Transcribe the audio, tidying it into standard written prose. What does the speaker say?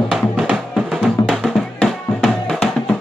(no speech)